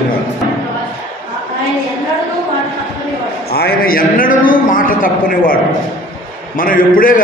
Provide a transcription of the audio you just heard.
ఆయన ఎన్నడూ మాట తప్పనివాడు. ఆయన ఎన్నడూ మాట తప్పనివాడు. మనం ఎప్పుడే.